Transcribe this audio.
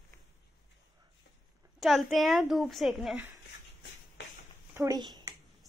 चलते हैं धूप सेकने थोड़ी।